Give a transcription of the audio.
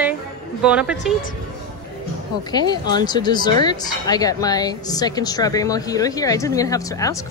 Bon appetit! Okay, on to dessert. I got my second strawberry mojito here. I didn't even have to ask